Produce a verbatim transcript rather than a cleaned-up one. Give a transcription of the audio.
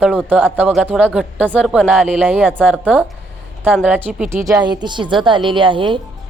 होतं. आता बघा, थोडा घट्टसरपणा आलेला आहे, याचा अर्थ तांदळाची पिठी जी आहे ती शिजत आलेली आहे.